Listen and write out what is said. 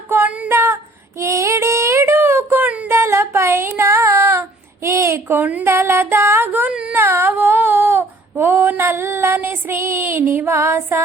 కొండ ఏడేడు కొండల పైన ఏ కొండల దాగున్నావో ఓ నల్లని శ్రీనివాస.